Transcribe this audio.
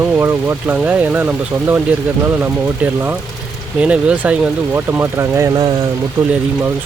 ஓட்டலாங்க. ஏன்னா நம்ம சொந்த வண்டி இருக்கிறதுனால நம்ம ஓட்டிடலாம். மெயினாக விவசாயிங்க வந்து ஓட்ட மாட்டுறாங்க. ஏன்னா முட்டு வலி அதிகமாகுதுன்னு.